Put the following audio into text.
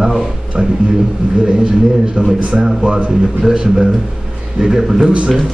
Out. Like if you're good at engineering, it's gonna make the sound quality of your production better. You're a good producer,